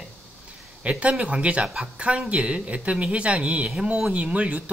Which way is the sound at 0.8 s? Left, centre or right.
Right.